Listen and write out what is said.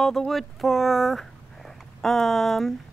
All the wood for